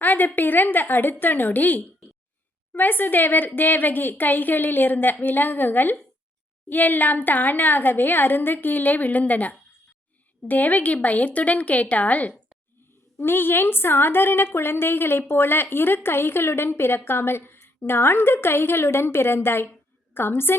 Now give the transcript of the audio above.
அது பிறந்த அடுத்த நொடி வசுதேவர் தேவகி கைகளில் இருந்த விலங்குகள் எல்லாம் தானாகவே அருந்து கீழே விழுந்தன. தேவகி பயத்துடன் கேட்டாள், நீ ஏன் சாதாரண குழந்தைகளைப் போல இரு கைகளுடன் பிறக்காமல் 4 கைகளுடன் பிறந்தாய்? கம்சன்